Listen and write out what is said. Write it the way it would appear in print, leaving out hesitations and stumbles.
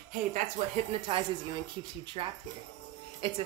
Hey, that's what hypnotizes you and keeps you trapped here. It's a